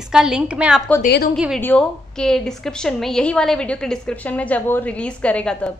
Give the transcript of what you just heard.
इसका लिंक मैं आपको दे दूंगी वीडियो के डिस्क्रिप्शन में, यही वाले वीडियो के डिस्क्रिप्शन में, जब वो रिलीज़ करेगा तब।